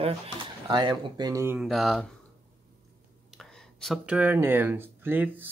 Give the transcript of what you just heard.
I am opening the software name Flipz.